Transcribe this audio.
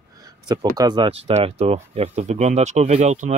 Chcę pokazać tak jak to wygląda, aczkolwiek auto na